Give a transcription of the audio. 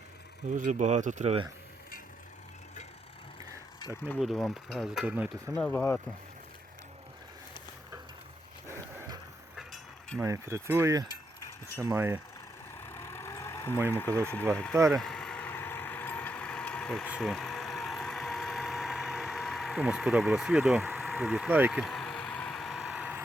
Дуже багато трави. Так, не буду вам показувати одно й те саме багато. Вона і працює, все має, по-моєму, казав, що 2 гектари. Так що, кому сподобалось відео, кладіть лайки.